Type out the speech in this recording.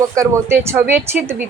કરવો તે છવ્યેચ્છિત.